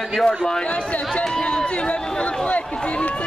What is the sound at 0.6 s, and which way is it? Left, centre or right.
Speech, left.